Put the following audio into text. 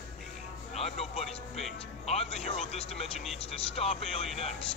Me. I'm nobody's bait. I'm the hero this dimension needs to stop Alien X.